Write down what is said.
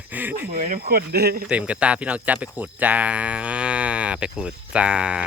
เมื่อยนำคนเด้ เต็มกะต่าพี่น้องจ้า ไปขูดจ้า ไปขูดจ้า